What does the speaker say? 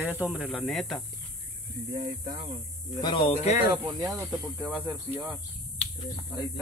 Esto, hombre, la neta. Bien, ahí estamos. Pero, ¿qué? Estar poniéndote porque va a ser peor. Ahí está.